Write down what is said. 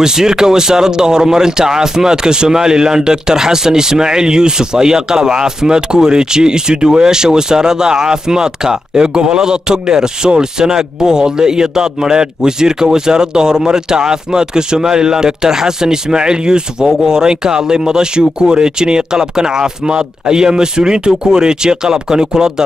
Wasiirka Wasaaradda Horumarinta Caafimaadka Somaliland Dr Xasan Ismaaciil Yuusuf ayaa qalab caafimaad ku wareejiyey isuduwayaasha wasaaradaha caafimaadka ee gobolada Togdheer, Sool, Sanaag, Buuhoodle iyo Daadmadheedh. Wasiirka Wasaaradda Horumarinta Caafimaadka Somaliland Dr Xasan Ismaaciil Yuusuf oo ugu horeyn ka hadlay madashii uu ku wareejinayay qalabkan caafimaad ayaa mas-uuliyiinta ku wareejiyey qalabkani kula.